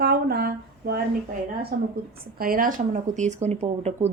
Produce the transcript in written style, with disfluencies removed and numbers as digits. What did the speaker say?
కావున వారిని కైలాసమునకు తీసుకొని పోవుటకు.